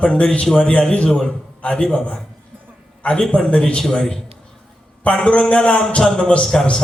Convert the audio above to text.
पंढरीची वारी आली जवळ, आली बाबा, आली पंढरीची वारी. पांडुरंगाला आमचा नमस्कार.